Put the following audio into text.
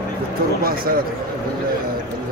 في التربة صارت.